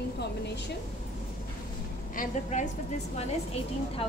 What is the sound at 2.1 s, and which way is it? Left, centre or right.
A woman's voice, left.